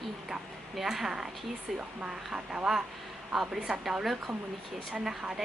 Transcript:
อิงกับเนื้อหาที่สื่อออกมาค่ะ แต่ว่าบริษัท Dollar Communication นะคะได้